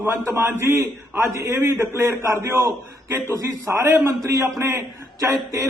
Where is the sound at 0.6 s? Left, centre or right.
Right.